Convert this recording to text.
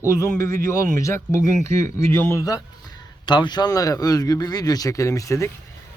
Uzun bir video olmayacak. Bugünkü videomuzda tavşanlara özgü bir video çekelim istedik.